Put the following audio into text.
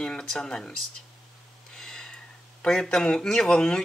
Эмоциональности. Поэтому не волнуйтесь.